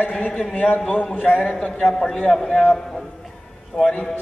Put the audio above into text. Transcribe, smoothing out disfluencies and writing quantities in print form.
हुई कि मियाँ दो मुशायरे तो क्या पढ़ लिया अपने आप, तुम्हारी।